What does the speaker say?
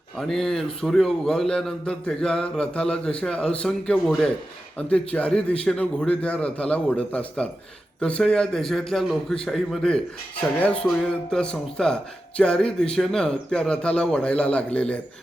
आणि सूर्य उगवल्यानंतर त्याच्या रथाला जशा असंख्य घोडे आहेत आणि ते चारी दिशेनं घोडे त्या रथाला ओढत असतात, तसं या देशातल्या लोकशाहीमध्ये सगळ्या स्वायत्त संस्था चारी दिशेनं त्या रथाला ओढायला लागलेल्या आहेत.